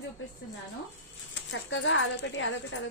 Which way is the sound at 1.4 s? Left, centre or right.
Left.